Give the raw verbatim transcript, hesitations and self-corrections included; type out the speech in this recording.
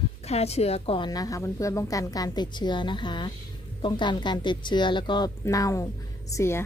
ฆ่าเชื้อก่อนนะคะเพื่อนๆป้องกันการติดเชื้อนะคะ ป้องกันการติดเชื้อแล้วก็เน่าเสีย